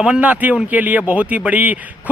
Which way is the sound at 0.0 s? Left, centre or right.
Centre.